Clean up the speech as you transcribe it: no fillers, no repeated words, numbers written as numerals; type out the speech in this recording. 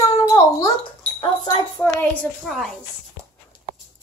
On the wall, look outside for a surprise.